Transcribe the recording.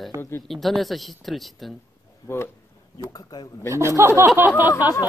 저기 인터넷에서 히트를 치든. 뭐 욕할까요? 몇 년마다.